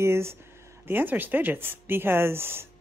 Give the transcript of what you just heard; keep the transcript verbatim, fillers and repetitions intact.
The answer is fidgets, because